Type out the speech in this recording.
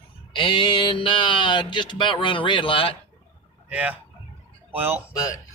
And just about run a red light. Yeah. Well, but.